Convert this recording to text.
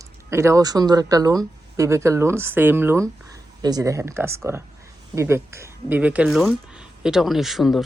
এটাও সুন্দর একটা লোন, বিবেকের loan, same loan. এই যে দেখেন কাজ করা, বিবেকের লোন, এটা অনেক সুন্দর।